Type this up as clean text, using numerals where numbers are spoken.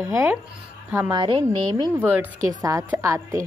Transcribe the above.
हैं हमारे naming words के साथ आते।